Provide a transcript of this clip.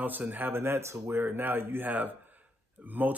And having that to where now you have multiple.